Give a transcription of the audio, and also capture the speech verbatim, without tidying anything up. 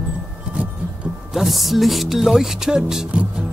Das Licht leuchtet.